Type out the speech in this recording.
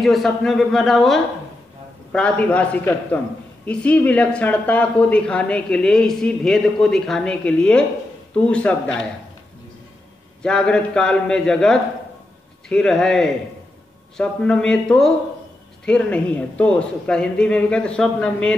जो सपने में बना हुआ प्रातिभासिकत्वम, इसी विलक्षणता को दिखाने के लिए, इसी भेद को दिखाने के लिए तू शब्द आया। जागृत काल में जगत स्थिर है, स्वप्न में तो स्थिर नहीं है। तो हिंदी में भी कहते स्वप्न में।